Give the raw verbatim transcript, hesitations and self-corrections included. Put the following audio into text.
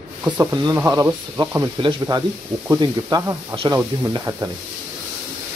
قصة في ان أنا هقرا بس رقم الفلاش بتاع دي وال coding بتاعها عشان اوديهم الناحية التانية.